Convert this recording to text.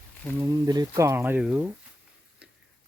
ഒന്നും ഇതിൽ കാണരുത്.